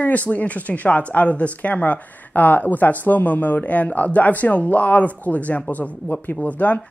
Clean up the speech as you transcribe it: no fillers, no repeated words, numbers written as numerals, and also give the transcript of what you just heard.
Seriously interesting shots out of this camera with that slow-mo mode, and I've seen a lot of cool examples of what people have done.